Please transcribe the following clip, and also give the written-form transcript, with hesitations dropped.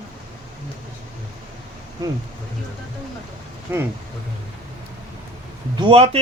হুম হুম দুয়াতে।